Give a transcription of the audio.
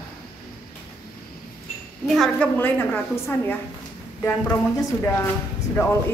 Ini harga mulai 600-an ya. Dan promonya sudah all.